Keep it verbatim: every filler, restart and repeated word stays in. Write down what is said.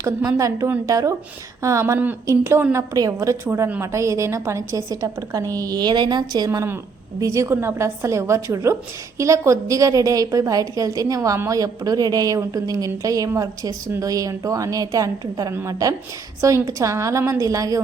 కొంతమంది అంటూ ఉంటారు, మనం ఇంట్లో ఉన్నప్పుడు ఎవరు చూడరనమాట. ఏదైనా పని చేసేటప్పుడు కానీ ఏదైనా చే మనం బిజీగా ఉన్నప్పుడు అస్సలు ఎవరు చూడరు. ఇలా కొద్దిగా రెడీ అయిపోయి బయటకు వెళ్తేనే అమ్మో ఎప్పుడూ రెడీ అయ్యే ఉంటుంది, ఇంక ఇంట్లో ఏం వర్క్ చేస్తుందో ఏంటో అని అయితే అంటుంటారనమాట. సో ఇంకా చాలామంది ఇలాగే.